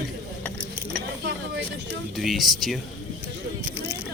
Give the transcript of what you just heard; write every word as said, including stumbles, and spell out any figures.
двісті.